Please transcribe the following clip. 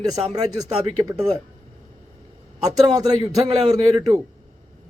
സാമ്രാജ്യം സ്ഥാപിക്കപ്പെട്ടത്. അത്രമാത്രം യുദ്ധങ്ങളെ അവർ നേരിട്ടു.